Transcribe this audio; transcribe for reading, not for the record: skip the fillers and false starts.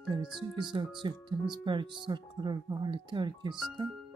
Için güzel çiftimiz Bergüzar Korel ve Halit Ergenç'ten.